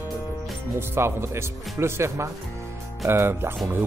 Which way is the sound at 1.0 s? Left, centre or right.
Right.